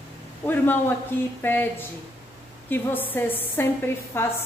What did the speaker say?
O irmão aqui pede que você sempre faça.